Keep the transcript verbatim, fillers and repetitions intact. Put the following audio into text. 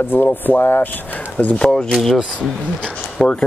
Adds a little flash as opposed to just working.